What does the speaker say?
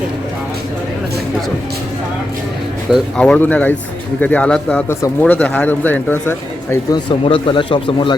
Thank you sir. तर आवर्जून या गाईज, मी कधी आलात तर आता समोरच आहे, हा तुमचा एंट्रन्स आहे. हा इथून समोरच पहिला शॉप समोर लागेल.